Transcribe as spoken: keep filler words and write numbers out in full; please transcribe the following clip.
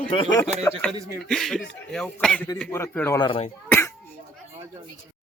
या उपकाराचे कधीच मी कधीच या उपकाराची कधीच परतफेड होणार नाही.